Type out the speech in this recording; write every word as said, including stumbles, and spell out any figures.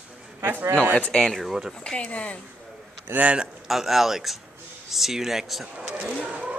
My friend. No, it's Andrew. Whatever. Okay then. And then I'm Alex. See you next time.